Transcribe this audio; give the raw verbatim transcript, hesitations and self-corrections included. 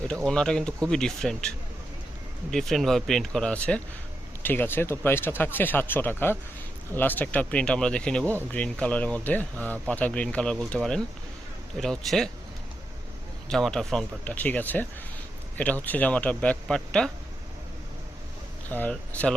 এটা ওনাটা কিন্তু খুবই ডিফারেন্ট, ডিফারেন্টভাবে প্রিন্ট করা আছে। ঠিক আছে, তো প্রাইসটা থাকছে সাতশো টাকা। লাস্ট একটা প্রিন্ট আমরা দেখে নেব গ্রিন কালারের মধ্যে, পাতা গ্রিন কালার বলতে পারেন। এটা হচ্ছে জামাটার ফ্রন্ট পার্টটা, ঠিক আছে। এটা হচ্ছে জামাটার ব্যাক পার্টটা আর।